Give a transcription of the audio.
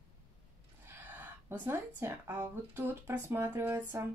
Вы знаете, а вот тут просматривается.